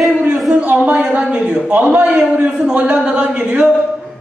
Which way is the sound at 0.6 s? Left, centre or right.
Right.